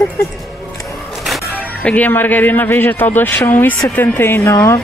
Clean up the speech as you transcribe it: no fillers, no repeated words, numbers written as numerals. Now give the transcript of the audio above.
Peguei a margarina vegetal do Auchan 1,79.